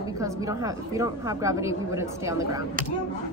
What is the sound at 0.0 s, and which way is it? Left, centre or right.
Speech, centre.